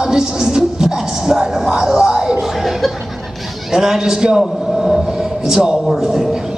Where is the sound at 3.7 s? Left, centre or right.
Centre.